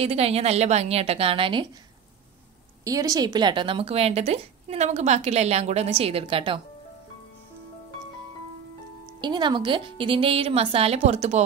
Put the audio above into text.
ചെയ്ത് കഴിഞ്ഞാൽ നല്ല ഭംഗിയാട്ടോ കാണാൻ. ഈ ഒരു ഷേപ്പിലാട്ടോ നമുക്ക് വേണ്ടത്. ഇനി നമുക്ക് ബാക്കിയുള്ള എല്ലാം കൂടെ ഒന്ന് ചെയ്തെടുക്കാം കേട്ടോ. ഇനി നമുക്ക് ഇതിന്റെ ഈ ഒരു മസാല പുറത്ത്